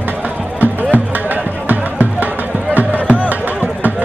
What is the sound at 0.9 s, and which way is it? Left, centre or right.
Music, right.